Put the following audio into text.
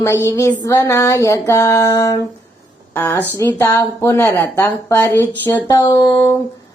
మయి విశ్వనాయక. ఆశ్రితాః పునరతః పరిచ్యుతౌ.